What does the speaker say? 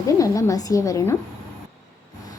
நல்லா மசிய வரணும்.